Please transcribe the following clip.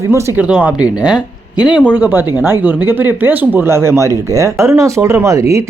விமர்சிக்கிறதும் அப்படின்னு இணைய முழுக்க பார்த்தீங்கன்னா இது ஒரு மிகப்பெரிய பேசும் பொருளாகவே மாறி இருக்கு. கருணா சொல்ற மாதிரி.